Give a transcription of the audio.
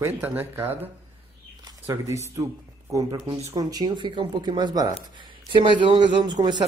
né, cada. Só que daí se tu compra com descontinho, fica um pouquinho mais barato. Sem mais delongas, vamos começar.